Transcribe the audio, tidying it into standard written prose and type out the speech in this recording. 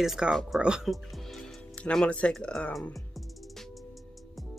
It's called Crow. And I'm gonna take